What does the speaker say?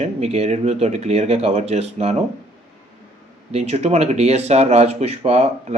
మీకు aerial view తోటి క్లియర్గా కవర్ చేస్తున్నాను. దీని చుట్టూ మనకు డిఎస్ఆర్, రాజ్పుష్ప.